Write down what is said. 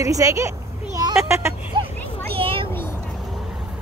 Did he take it? Yeah. Scary.